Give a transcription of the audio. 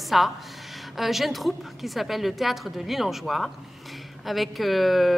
Ça. J'ai une troupe qui s'appelle le Théâtre de l'Île en Joie, avec